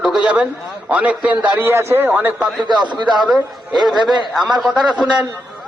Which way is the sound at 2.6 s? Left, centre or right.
Right.